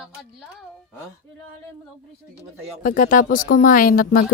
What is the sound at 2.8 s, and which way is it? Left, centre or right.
Speech, left.